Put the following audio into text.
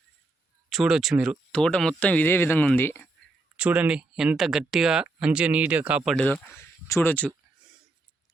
చూడొచ్చు మీరు, తోట మొత్తం ఇదే విధంగా ఉంది. చూడండి ఎంత గట్టిగా మంచిగా నీట్గా కాపాడ్డదో చూడొచ్చు.